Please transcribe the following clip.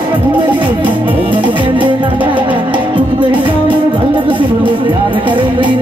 میری گل سن، مینوں کہندے نہ نہ نہ، رکدے جا مینوں گل تے سن لے، پیار کریں گی۔